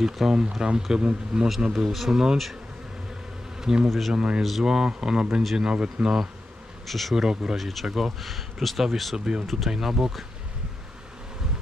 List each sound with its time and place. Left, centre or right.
0.0 s speech: centre
1.7 s speech: centre
3.6 s speech: centre
4.1 s speech: right
4.4 s speech: centre; by 6.1 s right
6.9 s speech: centre
7.2 s speech: centre
7.5 s speech: centre
9.1 s speech: centre